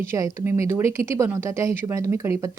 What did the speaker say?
आहे. तुम्ही मेदूवडे किती बनवता त्या हिशोबाने तुम्ही कढीपत्ता.